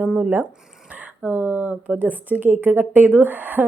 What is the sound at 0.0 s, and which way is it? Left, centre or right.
A woman's voice, right.